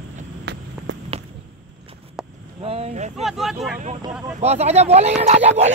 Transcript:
बस आजा बॉलिंग, आजा बॉलिंग।